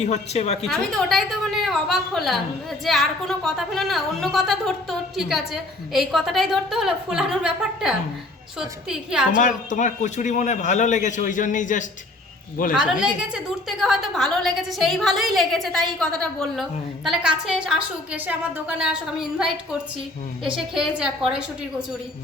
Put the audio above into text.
হচ্ছে বা কিছু। আমি তো ওটাই তো মানে অবাক হলাম যে আর কোনো কথা পেলো না, অন্য কথা ধরতো ঠিক আছে, এই কথাটাই ধরতে হলো ফুলানোর ব্যাপারটা। সত্যি কি তোমার তোমার কচুরি মনে হয় ভালো লেগেছে, ওই জন্যই জাস্ট বলেছে নাকি? ভালো লেগেছে, দূর থেকে হয়তো ভালো লেগেছে, সেই ভালোই লেগেছে তাই এই কথাটা বললো। তাহলে কাছে আসুক, এসে আমার দোকানে আসুক, আমি ইনভাইট করছি, এসে খেয়ে যাক কড়াইশুটির কচুরি।